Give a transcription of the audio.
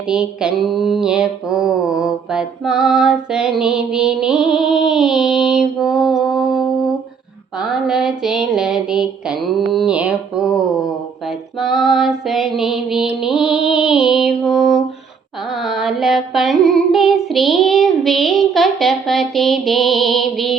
కన్యపో Padmasani వినీవు, పాలజలది కన్యపో Padmasani వినీవు, పాలపండి Shri Venkatapati Devi.